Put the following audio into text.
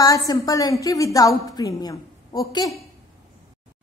Simple entry without premium. Okay.